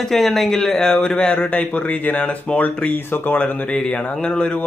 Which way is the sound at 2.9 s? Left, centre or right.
Left.